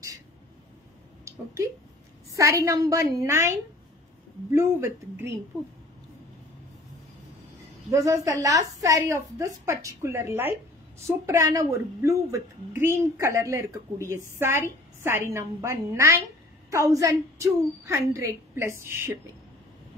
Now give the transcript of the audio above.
Okay, saree number 9, blue with green. This is the last saree of this particular live. சூப்பரான ஒரு blue with green கலர்ல இருக்கக்கூடிய saree. Saree number 9, 1200 plus shipping.